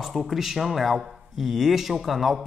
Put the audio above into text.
Pastor Cristiano Leal e este é o canal.